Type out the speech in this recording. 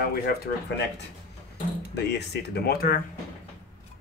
Now we have to reconnect the ESC to the motor.